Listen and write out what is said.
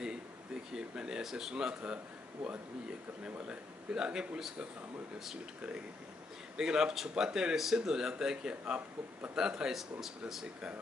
देखिए मैंने ऐसे सुना था, वो आदमी ये करने वाला है। फिर आगे पुलिस का काम इन्वेस्टिगेट करेगी। लेकिन आप छुपाते हुए सिद्ध हो जाता है कि आपको पता था इस कॉन्स्पिरेसी का।